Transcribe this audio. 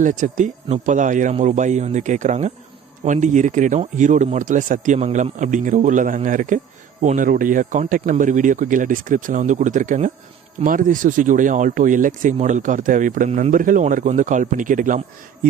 1,30,000 ரூபாய் வந்து கேட்குறாங்க. வண்டி இருக்கிற இடம் ஈரோடு மாவட்டத்தில் சத்தியமங்கலம் அப்படிங்கிற ஊரில் தாங்க இருக்குது. ஓனருடைய கான்டாக்ட் நம்பர் வீடியோக்கு கீழே டிஸ்கிரிப்ஷனில் வந்து கொடுத்துருக்காங்க. Maruti சுசுகியுடைய Alto LXI model car தேவைப்படும் நண்பர்கள் ஓனருக்கு வந்து கால் பண்ணி கேட்டுக்கலாம்.